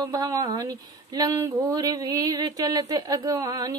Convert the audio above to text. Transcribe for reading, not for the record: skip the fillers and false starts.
भवानी, लंगूर वीर चलत अगवानी।